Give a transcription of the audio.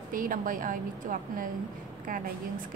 ទីដើម្បីឲ្យវាជាប់នៅការដែលយើង។